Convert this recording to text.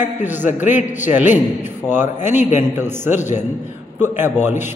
It is a great challenge for any dental surgeon to abolish.